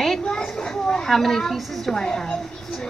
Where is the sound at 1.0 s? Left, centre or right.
Centre.